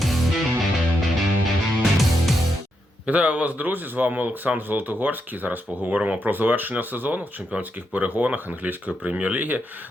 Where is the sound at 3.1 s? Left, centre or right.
Right.